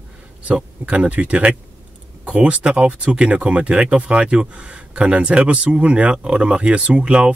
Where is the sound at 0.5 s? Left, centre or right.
Right.